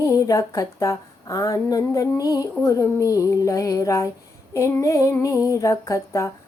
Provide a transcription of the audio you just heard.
રખતા આનંદની ઉર્મી લહેરાય, એને નીરખતા.